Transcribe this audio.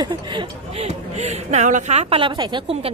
หนาวเหรอคะไปเราไปใส่เสื้อคลุมกัน